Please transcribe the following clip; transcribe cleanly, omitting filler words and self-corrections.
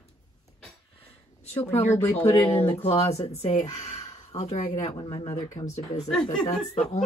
She'll probably put it in the closet and say, I'll drag it out when my mother comes to visit, but that's the only.